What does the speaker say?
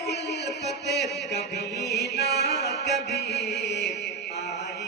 उल्फत कभी ना कभी। आई।